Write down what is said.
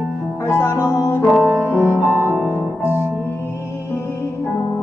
Horizontal.